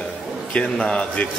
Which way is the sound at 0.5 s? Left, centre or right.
Centre.